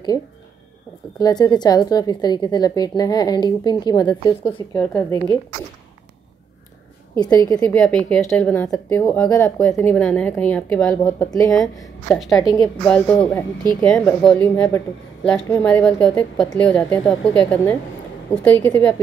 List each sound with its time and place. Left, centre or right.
1.2 s a woman's voice: centre
4.7 s a woman's voice: centre
7.2 s a woman's voice: centre
12.3 s a woman's voice: centre
12.8 s a woman's voice: centre